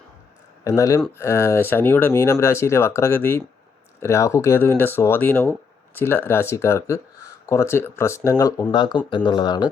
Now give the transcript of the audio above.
എന്നാലും ശനിയുടെ മീനം രാശിയിലെ വക്രഗതിയും രാഹുകേതുവിന്റെ സ്വാധീനവും ചില രാശിക്കാർക്ക് കുറച്ച് പ്രശ്നങ്ങൾ ഉണ്ടാക്കും എന്നുള്ളതാണ്.